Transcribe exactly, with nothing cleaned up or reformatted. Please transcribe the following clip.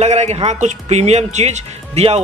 लग रहा है कि हाँ कुछ प्रीमियम चीज दिया हुआ।